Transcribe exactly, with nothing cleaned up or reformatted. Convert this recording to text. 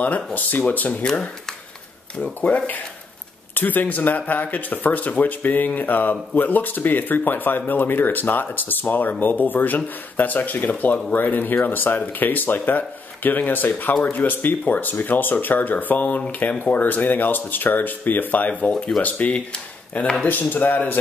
On it. We'll see what's in here real quick. Two things in that package, the first of which being um, what looks to be a three point five millimeter. It's not, it's the smaller mobile version. That's actually gonna plug right in here on the side of the case like that, giving us a powered U S B port, so we can also charge our phone, camcorders, anything else that's charged via five volt U S B. And in addition to that is